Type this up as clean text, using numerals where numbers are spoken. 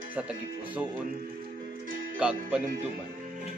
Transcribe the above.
Sa tagipusoon kag panumduman.